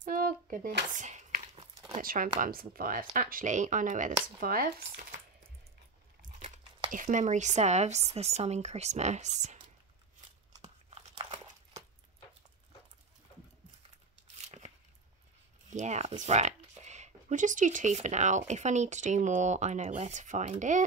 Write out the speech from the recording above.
Oh, goodness. Let's try and find some fives. Actually, I know where there's some fives. If memory serves, there's some in Christmas. Yeah, I was right. We'll just do two for now. If I need to do more, I know where to find it.